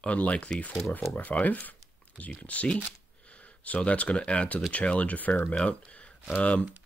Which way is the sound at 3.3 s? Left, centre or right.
Left.